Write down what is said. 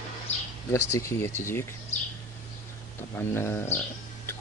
بلاستيكية تجيك طبعا.